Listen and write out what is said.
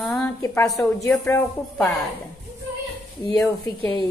Que passou o dia preocupada. E eu fiquei.